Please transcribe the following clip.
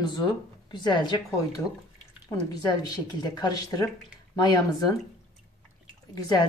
Güzelce koyduk. Bunu güzel bir şekilde karıştırıp mayamızın güzel.